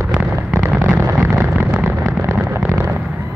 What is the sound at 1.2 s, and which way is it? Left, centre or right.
Explosion, right.